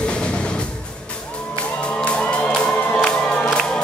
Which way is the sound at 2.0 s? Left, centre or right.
Left.